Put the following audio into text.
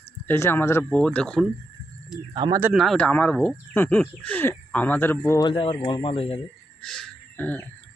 এই যে আমাদের বউ দেখুন, আমাদের না, ওটা আমার বউ। আমাদের বউ হলে আবার গোলমাল হয়ে যাবে। হ্যাঁ।